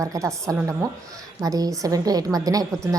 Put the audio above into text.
వరకు అయితే అస్సలు ఉండము. మాది 7 to 8 మధ్యనే అయిపోతుంది.